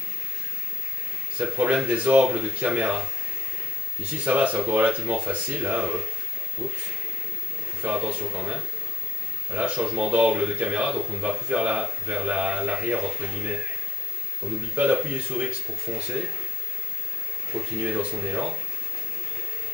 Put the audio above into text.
C'est le problème des angles de caméra. Ici, ça va, c'est encore relativement facile. Hein. Oups. Faut faire attention quand même. Voilà, changement d'angle de caméra, donc on ne va plus vers l'arrière, entre guillemets. On n'oublie pas d'appuyer sur X pour foncer. Continuer dans son élan.